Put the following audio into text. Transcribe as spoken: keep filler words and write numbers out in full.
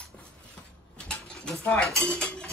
Доставай.